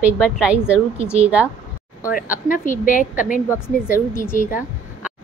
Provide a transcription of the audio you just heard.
एक बार ट्राई ज़रूर कीजिएगा और अपना feedback comment box में ज़रूर दीजिएगा।